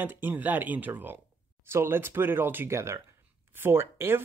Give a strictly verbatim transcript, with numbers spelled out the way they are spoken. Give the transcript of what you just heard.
in that interval. So let's put it all together. For every